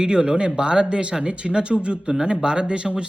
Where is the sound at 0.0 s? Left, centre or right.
Right.